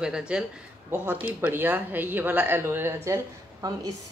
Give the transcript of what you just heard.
Vera gel बहुत ही बढ़िया है ये वाला aloe vera gel. हम इस।